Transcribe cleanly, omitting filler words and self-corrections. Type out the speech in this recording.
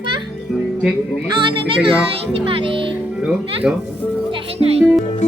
เช็ค เอาอันนึงได้ไหม10 บาทเอง ดูดู จ่ายให้หน่อย.